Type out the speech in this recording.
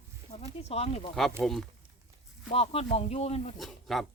วันที่2นี่บอก ครับผม บอกฮอดหมองอยู่แม่นบ่ถึ ครับ